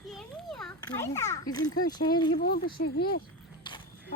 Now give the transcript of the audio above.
Yemiyor. Bizim köy şehir gibi oldu şehir.